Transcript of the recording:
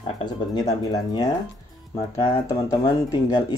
Akan seperti ini tampilannya. Maka teman-teman tinggal